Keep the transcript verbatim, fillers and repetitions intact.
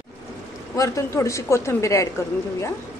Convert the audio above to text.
वरतून थोडीशी कोथिंबीर ॲड करून घेऊया.